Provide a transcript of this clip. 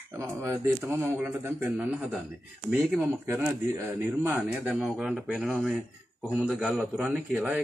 දේ තමයි මම ඔයගොල්ලන්ට දැන් පෙන්වන්න හදන්නේ. මේකේ මම කරන නිර්මාණය දැන් මම ඔයගොල්ලන්ට පෙන්නනවා මේ කොහොමද ගල් අතුරන්නේ කියලා.